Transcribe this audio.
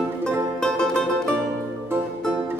(no speech)